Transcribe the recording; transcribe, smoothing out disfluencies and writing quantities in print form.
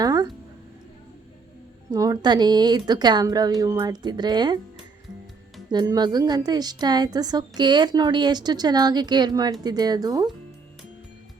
ನೋಡ್ತಾನೇ ಇತ್ತು camera view ಮಾಡ್ತಿದ್ರೆ. ನನ್ನ ಮಗಂಗಂತೂ ಇಷ್ಟ ಆಯಿತು. ಸೊ ಕೇರ್ ನೋಡಿ, ಎಷ್ಟು ಚೆನ್ನಾಗಿ ಕೇರ್ ಮಾಡ್ತಿದೆ ಅದು.